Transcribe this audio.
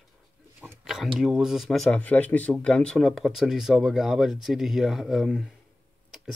Grandioses Messer. Vielleicht nicht so ganz hundertprozentig sauber gearbeitet. Seht ihr hier, ist